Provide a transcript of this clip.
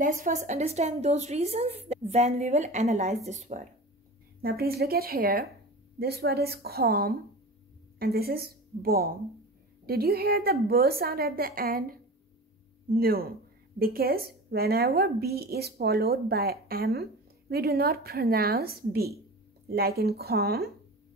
Let's first understand those reasons, then we will analyze this word. Now please look at here. This word is comb and this is bomb. Did you hear the B sound at the end? No, because whenever B is followed by M, we do not pronounce B. Like in comb.